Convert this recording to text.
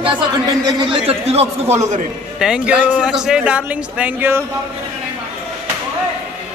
ऐसा कंटेंट देखने के लिए चटकी व्लॉग्स को फॉलो करें। Thank you Akshay darlings, thank you.